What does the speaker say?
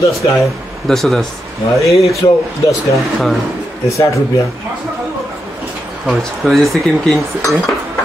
10 का है। 210। हाँ, ये 110 का। हाँ। ये 60 रुपया। अच्छा, तो ये सिक्किम किंग्स है।